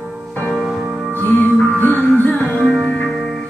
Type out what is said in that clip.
Yeah, you love.